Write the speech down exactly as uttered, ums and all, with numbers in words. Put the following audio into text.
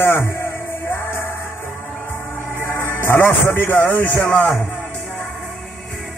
A nossa amiga Ângela.